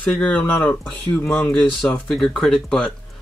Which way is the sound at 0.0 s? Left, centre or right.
Centre.